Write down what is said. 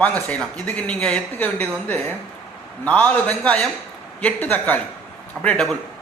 வாங்க செய்யலாம். இதுக்கு நீங்கள் எடுத்துக்க வேண்டியது வந்து 4 வெங்காயம், 8 தக்காளி, அப்படியே டபுள்.